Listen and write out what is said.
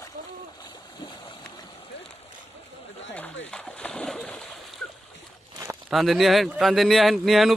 টান দিয়ে নিয়ে আহেন, টান দিয়ে নিয়ে আহেন, নিয়ে আহেন।